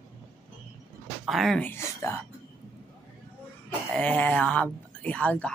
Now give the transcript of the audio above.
Army stuff. And I got.